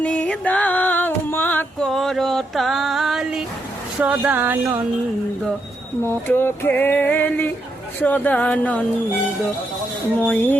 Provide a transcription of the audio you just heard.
দাও মা করতালি সদানন্দ মটো খেলি সদানন্দ ময়ী।